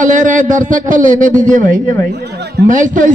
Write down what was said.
ले रहे हैं दर्शक तो लेने दीजिए भाई, मैच तो।